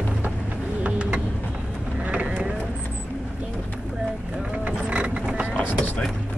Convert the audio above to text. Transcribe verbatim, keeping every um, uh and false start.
I think we're going Awesome steak.